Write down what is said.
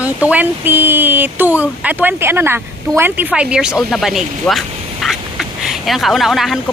22, 20 ano na, 25 years old na banig. Wow. Yan ang kauna-unahan ko.